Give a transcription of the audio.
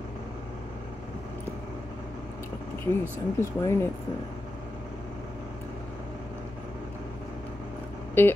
Jeez, I'm just wearing it for 8